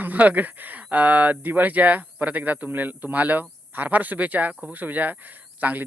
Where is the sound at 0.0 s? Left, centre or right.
Right.